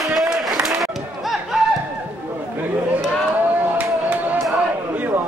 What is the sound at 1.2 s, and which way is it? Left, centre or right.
Music, centre.